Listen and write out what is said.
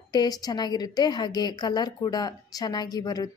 Taste ಚೆನ್ನಾಗಿರುತ್ತೆ, ಹಾಗೆ colour ಕೂಡ ಚೆನ್ನಾಗಿ ಬರುತ್ತೆ.